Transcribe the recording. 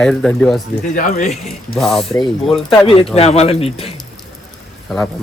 बाहेर थंडी वाजते. इथे जाम आहे. बापरे. बोलता बी येत नाही आम्हाला नीट. चला आपण.